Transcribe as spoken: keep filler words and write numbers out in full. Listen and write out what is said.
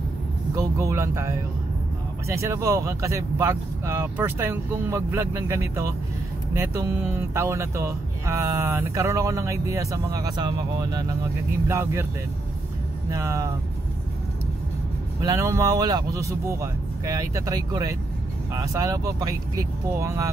Go go lang tayo. Uh, pasensya na po kasi bag, uh, first time kong mag-vlog ng ganito netong taon na to. Uh, nagkaroon ako ng idea sa mga kasama ko na naging vlogger din na wala namang mawawala kung susubukan. Kaya itatry ko rin. Uh, sana po pakiclick po ang